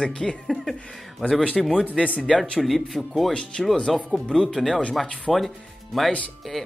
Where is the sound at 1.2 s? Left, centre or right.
Centre.